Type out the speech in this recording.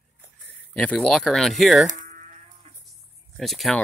And if we walk around here, there's a cow.